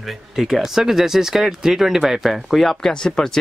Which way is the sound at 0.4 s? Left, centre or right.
Centre.